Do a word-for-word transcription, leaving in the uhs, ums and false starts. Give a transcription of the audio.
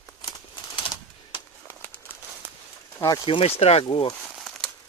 Aqui uma estragou, ó.